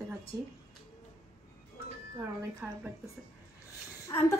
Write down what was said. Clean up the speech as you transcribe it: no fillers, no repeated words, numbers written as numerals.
খাচ্ছি, আর অনেক খারাপ লাগতেছে। আমি তো।